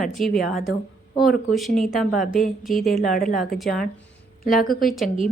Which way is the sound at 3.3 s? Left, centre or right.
Centre.